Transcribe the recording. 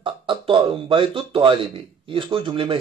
बैतुत तालिबी, इसको जुमले में।